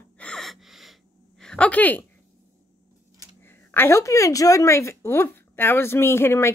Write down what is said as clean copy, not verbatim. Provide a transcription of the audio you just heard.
Okay. I hope you enjoyed my... Whoop, that was me hitting my